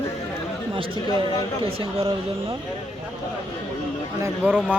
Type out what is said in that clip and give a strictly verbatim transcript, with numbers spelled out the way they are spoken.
মাছটিকে casing করার জন্য। অনেক বড় মাছ।